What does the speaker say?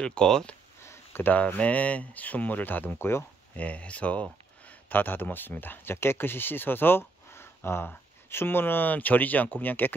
쓸 것, 그 다음에 순무를 다듬고요. 예, 해서 다 다듬었습니다. 자, 깨끗이 씻어서, 순무는 절이지 않고 그냥 깨끗이.